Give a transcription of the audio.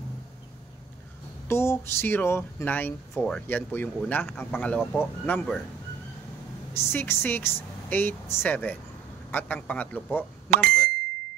2094. Yan po yung una. Ang pangalawa po, number 6687. At ang pangatlo po, number